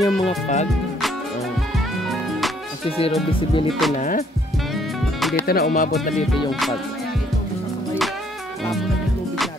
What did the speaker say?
Yung mga fog. Oh. Kasi zero visibility na. Dito na, umabot na dito yung fog.